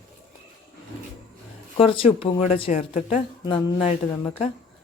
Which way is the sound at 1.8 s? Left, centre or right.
Left.